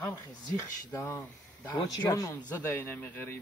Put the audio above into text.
Ҳам хе зиқ шидам. Дар ҷоном зада инами ғариб.